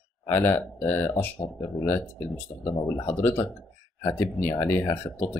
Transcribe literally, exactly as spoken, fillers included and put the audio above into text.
على أشهر ال rule ات المستخدمة واللي حضرتك هتبني عليها خطتك.